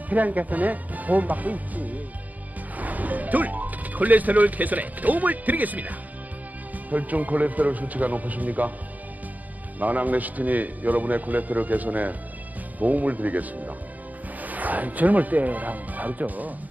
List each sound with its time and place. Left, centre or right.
0.1 s speech: right
9.8 s a man's voice: right